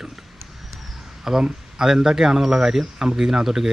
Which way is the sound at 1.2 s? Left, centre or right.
Centre.